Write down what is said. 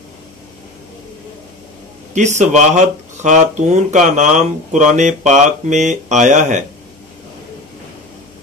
किस वाहद खातून का नाम कुरान पाक में आया है?